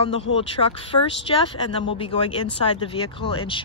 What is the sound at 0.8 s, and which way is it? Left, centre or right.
Speech, centre.